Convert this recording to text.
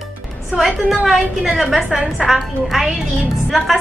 So, ito na nga yung kinalabasan sa aking eyelids. Lakas.